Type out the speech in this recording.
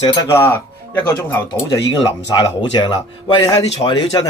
食就得㗎啦。一個鐘頭到就已經腍晒啦，好正啦！喂，你睇下啲材料真係。